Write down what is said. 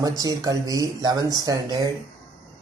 சமச்சீர் கல்வி 11th standard.